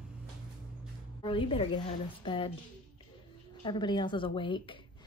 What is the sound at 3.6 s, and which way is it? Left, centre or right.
A woman's voice, centre.